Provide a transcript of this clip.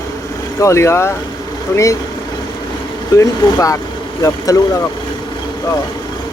ก็เหลือตรงนี้ พื้นปูปากเกือบทะลุแล้วครับ ก็